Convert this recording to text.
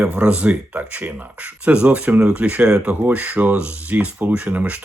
В рази, так чи інакше. Це зовсім не виключає того, що зі Сполученими